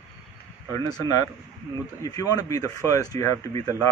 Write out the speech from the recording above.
அவர் என்ன சொன்னார்? If you want be the first, you have to be the last.